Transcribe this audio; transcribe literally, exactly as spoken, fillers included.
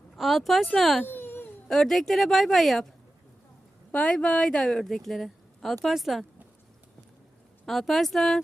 Alparslan. Ördeklere bay bay yap. Bay bay da ördeklere. Alparslan. Alparslan.